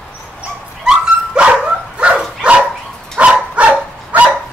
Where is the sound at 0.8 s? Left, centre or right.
Centre.